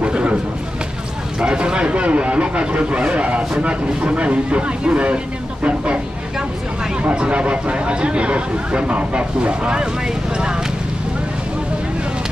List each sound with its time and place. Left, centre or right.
0.0 s a sound: right
1.4 s speech: right
7.2 s speech: right